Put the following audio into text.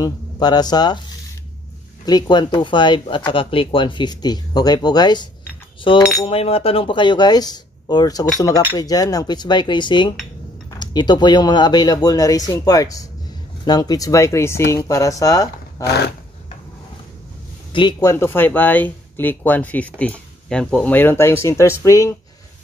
Para sa Click 125 at saka Click 150. Okay po guys. So kung may mga tanong pa kayo guys, or sa gusto mag-upgrade dyan ng Pitch Bike Racing, ito po yung mga available na racing parts ng Pitch Bike Racing para sa Click 125i, Click 150. Yan po, mayroon tayong center spring.